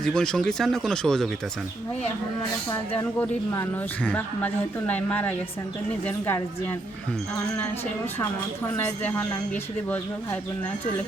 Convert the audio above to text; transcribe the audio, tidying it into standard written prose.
জীবন সঙ্গী চান না কোনো সহযোগিতা চান? ভাই এখন মনে করেন যখন গরিব মানুষ, বাপ মা যেহেতু নাই, মারা গেছেন, তো নিজের গার্জিয়ান, এখন না সেরকম সামর্থ্য নাই যে এখন আমি বিয়ে শাদী বসবো, ভাই বোন নাই চলে।